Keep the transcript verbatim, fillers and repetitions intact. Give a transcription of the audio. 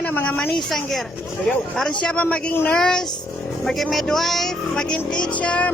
Na mga manisanggir. Aron siya ba maging nurse, maging midwife, maging teacher.